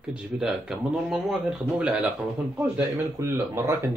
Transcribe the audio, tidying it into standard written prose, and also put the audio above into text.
كتجبدها هكا. Mais normalement كنخدمو بالعلاقة، ما كنبقاوش دائما كل مرة.